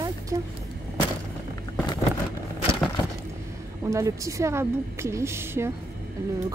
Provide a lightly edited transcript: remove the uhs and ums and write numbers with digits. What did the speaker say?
On a le petit fer à boucler, le